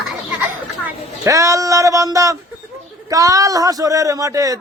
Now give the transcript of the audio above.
হে আল্লাহর বান্দা, কাল হাসরের মাঠে।